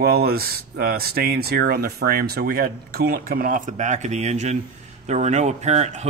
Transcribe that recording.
Well as stains here on the frame. So we had coolant coming off the back of the engine. There were no apparent